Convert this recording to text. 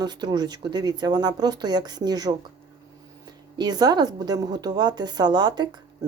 Стружечку. Дивіться, вона просто як сніжок. І зараз будемо готувати салатик.